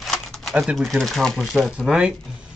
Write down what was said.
I think we can accomplish that tonight.